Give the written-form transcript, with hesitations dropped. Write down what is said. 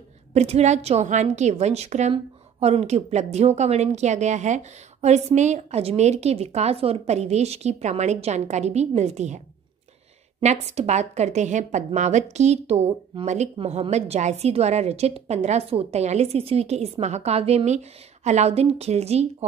पृथ्वीराज चौहान के वंशक्रम और उनकी उपलब्धियों का वर्णन किया गया है और इसमें अजमेर के विकास और परिवेश की प्रामाणिक जानकारी भी मिलती है। नेक्स्ट बात करते हैं पद्मावत की। तो मलिक मोहम्मद जायसी द्वारा रचित 1543 ईस्वी के इस महाकाव्य में अलाउद्दीन खिलजी।